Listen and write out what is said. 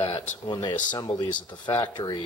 That when they assemble these at the factory,